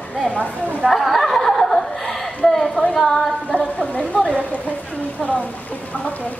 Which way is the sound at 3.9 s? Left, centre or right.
Left.